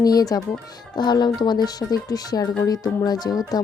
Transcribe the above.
নিয়ে যাব। তো ভাবলাম তোমাদের সাথে একটু শেয়ার করি, তোমরা যেহেতু।